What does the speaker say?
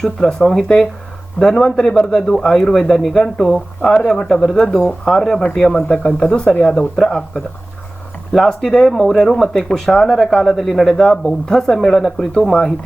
ಸುಶ್ರುತ ಸಂಹಿತೆ, ಧನ್ವಂತರಿ ಬರೆದದ್ದು ಆಯುರ್ವೇದ ನಿಘಂಟು, ಆರ್ಯಭಟ ಬರೆದದ್ದು ಆರ್ಯಭಟಿಯಂ ಅಂತಕ್ಕಂಥದ್ದು ಸರಿಯಾದ ಉತ್ತರ ಆಗ್ತದೆ. ಲಾಸ್ಟ್ ಇದೆ, ಮೌರ್ಯರು ಮತ್ತು ಕುಶಾನರ ಕಾಲದಲ್ಲಿ ನಡೆದ ಬೌದ್ಧ ಸಮ್ಮೇಳನ ಕುರಿತು ಮಾಹಿತಿ.